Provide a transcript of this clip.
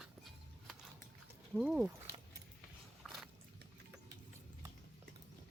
Oeh.